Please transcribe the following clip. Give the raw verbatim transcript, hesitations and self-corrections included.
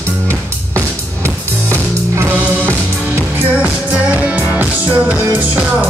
그때 춤을 춰.